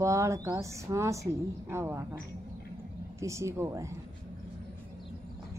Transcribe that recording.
बाल का सांस नहीं हवा का किसी को है।